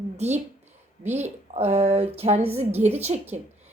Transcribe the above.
Deyip bir kendinizi geri çekin.